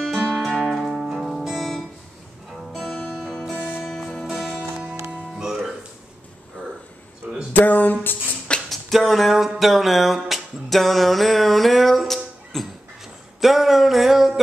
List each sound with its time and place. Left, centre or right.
0.2 s music: centre
1.1 s music: centre
3.1 s music: centre
4.6 s music: right
5.5 s music: centre
7.5 s a sound: left
8.6 s a sound: centre
9.6 s music: centre